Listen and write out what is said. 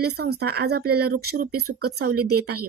संस्था आज आपल्याला वृक्षरूपी सुखद सावली देत आहे.